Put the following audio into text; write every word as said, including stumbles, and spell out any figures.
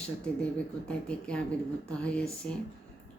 সরস্বতী দেবী কোথায় থেকে আবির্ভূত হয়েছে?